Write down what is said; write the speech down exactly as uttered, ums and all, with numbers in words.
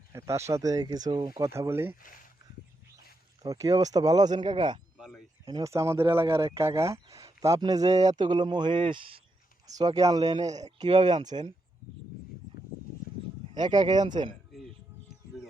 তার সাথে কিছু কথা বলি। তো কি অবস্থা, ভালো আছেন কাকা? ভালোই। ইনি হচ্ছে আমাদের এলাকার এক কাকা। তা আপনি যে এতগুলো মহিষ চকে আনলেন, কিভাবে আনছেন? একা একাই আনছেন? এই।